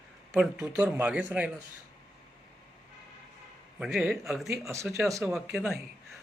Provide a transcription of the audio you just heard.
पण तू तर मागेच राहिलास. म्हणजे अगदी असंच्या असं वाक्य नाही.